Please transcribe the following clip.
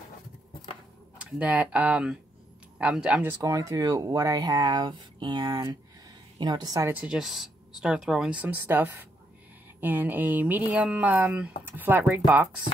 That I'm just going through what I have and, you know, decided to just start throwing some stuff in a medium flat rate box.